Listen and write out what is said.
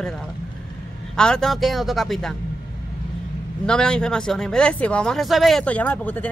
Ahora tengo que ir a otro capitán. No me dan información. En vez de decir, vamos a resolver esto, llamar porque usted tiene.